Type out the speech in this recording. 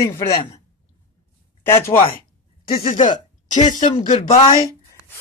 For them. That's why. This is the kiss them goodbye.